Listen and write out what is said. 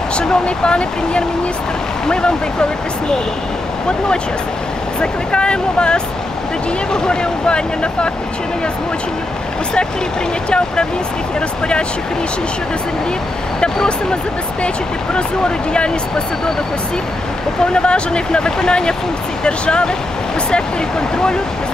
Шановний пане прем'єр-міністр, ми вам виклали письмово. Водночас закликаємо вас до дієвого реагування на факти вчинення злочинів у секторі прийняття управлінських і розпорядчих рішень щодо землі та просимо забезпечити прозору діяльність посадових осіб, уповноважених на виконання функцій держави у секторі контролю.